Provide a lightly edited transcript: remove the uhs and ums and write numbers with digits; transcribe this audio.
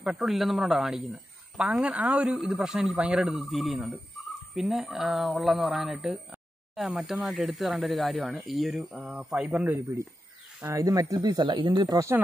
Petrol ഇല്ലെന്ന് പറഞ്ഞിട്ടാണ് കാണിക്കുന്നത്. അപ്പം അങ്ങനെ ആ ഒരു ഇത് പ്രശ്നം എനിക്ക് ഭയങ്കരമായിട്ട് ഫീൽ ചെയ്യുന്നുണ്ട്. പിന്നെ ഉള്ളതെന്ന് പറയാനായിട്ട് മറ്റൊന്നായിട്ട് എടുത്തു തരേണ്ട ഒരു കാര്യമാണ് ഈ ഒരു ഫൈബറിന്റെ ഒരു പിടി. ഇത് മെറ്റൽ പീസ് അല്ല. ഇതിന്റെ ഒരു പ്രശ്നം.